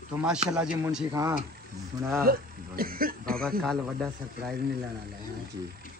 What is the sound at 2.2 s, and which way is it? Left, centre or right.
Speech, right.